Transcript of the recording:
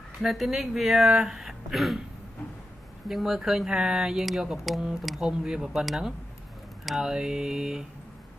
នៅទីនេះវាយើងមើលឃើញថាយើងយកកំពង់ទំហំវាប៉ុណ្ណឹងហើយ។